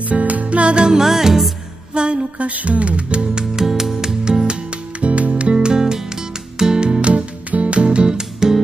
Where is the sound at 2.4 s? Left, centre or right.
Right.